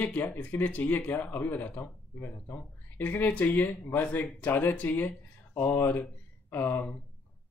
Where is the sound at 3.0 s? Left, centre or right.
Left.